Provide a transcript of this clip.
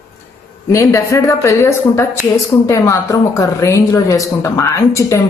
నేను డెఫినెట్ గా పెళ్లి చేసుకుంటా, చేసుకుంటే మాత్రం ఒక రేంజ్ లో చేసుకుంటా, మంచి.